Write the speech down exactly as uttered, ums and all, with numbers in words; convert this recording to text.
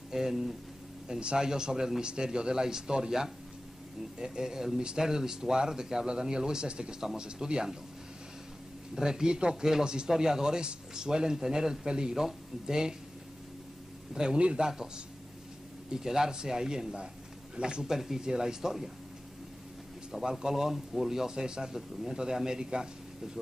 En Ensayo sobre el misterio de la historia, el misterio de l'histoire de que habla Daniélou es este que estamos estudiando. Repito que los historiadores suelen tener el peligro de reunir datos y quedarse ahí en la, en la superficie de la historia. Cristóbal Colón, Julio César, descubrimiento de América,